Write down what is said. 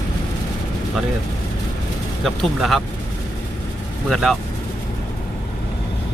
ตอนนี้ เกือบทุ่มแล้วครับ มืดแล้ว